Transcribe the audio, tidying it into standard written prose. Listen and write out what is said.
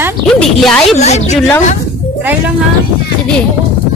Hindi live, video lang. Try lang ha. Sige.